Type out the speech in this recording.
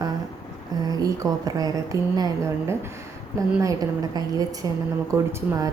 ഈ copper wire തിന്നായതുകൊണ്ട് നന്നായിട്ട് നമ്മുടെ കൈ വെച്ച് തന്നെ നമുക്ക് ഒടിച്ച്.